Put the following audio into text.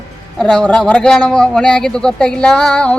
ವರ್ಗಾವಣೆ ಆಗಿದ್ದು ಗೊತ್ತಾಗಿಲ್ಲ.